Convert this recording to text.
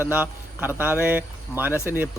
എന്ന കർത്താവെ, മനസ്സിന്.